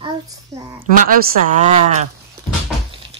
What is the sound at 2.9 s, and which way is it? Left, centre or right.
Music, centre.